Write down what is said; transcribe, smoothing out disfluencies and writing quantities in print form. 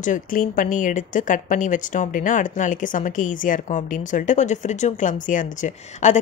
கொஞ்சம் க்ளீன் பண்ணி எடுத்து கட் பண்ணி வச்சிட்டோம் அப்படின்னா அடுத்த நாளைக்கு சமைக்க ஈஸியாக இருக்கும் அப்படின்னு சொல்லிட்டு கொஞ்சம் ஃப்ரிட்ஜும் கிளம்ஸியாக இருந்துச்சு. அதை